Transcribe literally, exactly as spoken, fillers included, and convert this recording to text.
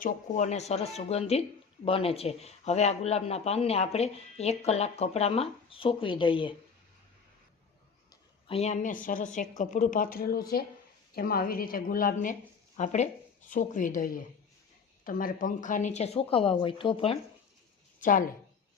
ચોખ્ખું અને સરસ સુગંધિત બને છે. હવે આ ગુલાબના પાનને આપણે એક કલાક કપડામાં સૂકવી દઈએ. અહીંયા મેં સરસ એક કપડું પાથરેલું છે, એમાં આવી રીતે ગુલાબને આપણે સૂકવી દઈએ. તમારે પંખા નીચે સૂકવવા હોય તો પણ ચાલે.